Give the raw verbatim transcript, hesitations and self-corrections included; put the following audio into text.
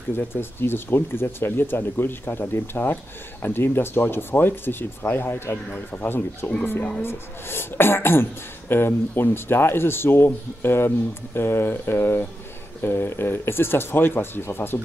Gesetzes. Dieses Grundgesetz verliert seine Gültigkeit an dem Tag, an dem das deutsche Volk sich in Freiheit eine neue Verfassung gibt. So ungefähr heißt es. Ähm, und da ist es so, ähm, äh, äh, äh, es ist das Volk, was die Verfassung